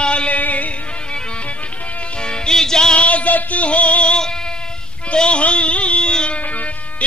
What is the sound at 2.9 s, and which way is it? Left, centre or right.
Music, left.